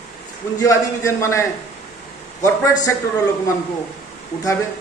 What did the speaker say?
ପୁଞ୍ଜିବାଦୀ ବି ଯେନ୍ମାନେ କର୍ପୋରେଟ୍ ସେକ୍ଟରର ଲୋକମାନଙ୍କୁ ଉଠାବେ।